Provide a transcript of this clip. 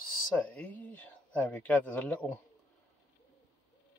See, there we go, there's a little